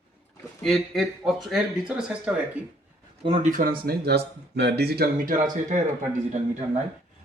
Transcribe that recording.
তো এর ভিতরে সাইজটাও একই, কোনো ডিফারেন্স নেই, just digital meter আছে এটা, এর ওটা ডিজিটাল মিটার নাই।